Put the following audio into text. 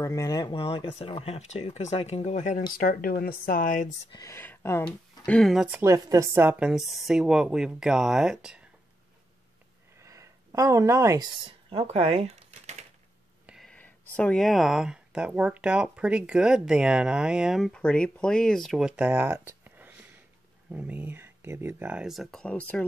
A minute. Well, I guess I don't have to because I can go ahead and start doing the sides. Let's lift this up and see what we've got. Oh, nice. Okay. So yeah, that worked out pretty good then. I am pretty pleased with that. Let me give you guys a closer